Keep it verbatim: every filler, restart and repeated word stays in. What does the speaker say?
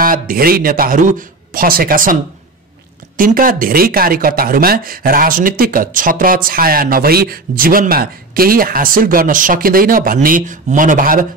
धेरै नेताहरू फसेका छन्। तिनका धेरै कार्यकर्ताहरूमा राजनीतिक छत्र छाया नभई जीवनमा केही हासिल गर्न सकिँदैन भन्ने मनोभाव।